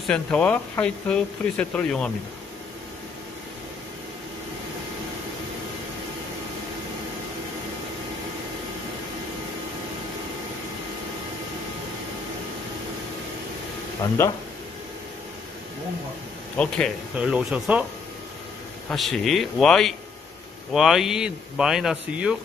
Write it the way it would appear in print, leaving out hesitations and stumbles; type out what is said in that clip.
센터와 height preset를 이용합니다. 안다? 오케이. 그럼 일로 오셔서 다시 Y, Y-6.